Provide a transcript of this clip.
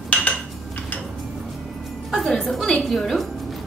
Azar azar un ekliyorum.